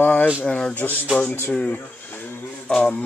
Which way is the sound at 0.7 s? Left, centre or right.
Left.